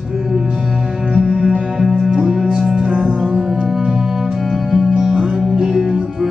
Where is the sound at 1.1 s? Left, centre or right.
Right.